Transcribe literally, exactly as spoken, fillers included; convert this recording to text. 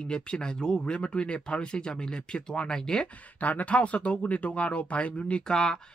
လည်းဖြစ်နိုင်သလို Real Madrid နဲ့ Paris Saint-Germain လည်းဖြစ်သွားနိုင်တယ်။ဒါနှစ်ထောင့်ဆယ့်သုံးခုနှစ်တုန်းကတော့ Bayern Munich က